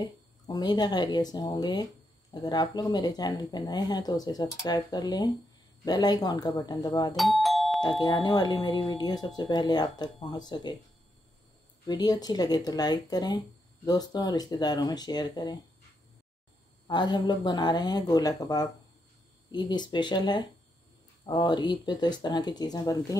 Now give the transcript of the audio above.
उम्मीद है खैरियत से होंगे। अगर आप लोग मेरे चैनल पर नए हैं तो उसे सब्सक्राइब कर लें, बेल आइकॉन का बटन दबा दें ताकि आने वाली मेरी वीडियो सबसे पहले आप तक पहुंच सके। वीडियो अच्छी लगे तो लाइक करें, दोस्तों और रिश्तेदारों में शेयर करें। आज हम लोग बना रहे हैं गोला कबाब। ईद स्पेशल है और ईद पे तो इस तरह की चीज़ें बनती हैं।